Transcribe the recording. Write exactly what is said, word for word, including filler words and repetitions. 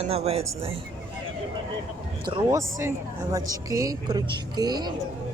Навезли троси, гачки, крючки.